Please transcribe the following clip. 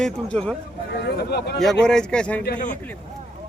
तुमच्या सर या गोऱ्याची काय सांगितलं?